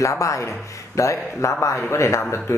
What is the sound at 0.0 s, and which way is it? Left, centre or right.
Speech, left.